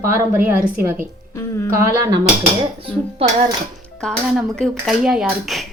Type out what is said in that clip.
பாரம்பரிய அரிசி வகை. காலா நமக்கு சூப்பராக இருக்கும். காலா நமக்கு, கையா யாருக்கு?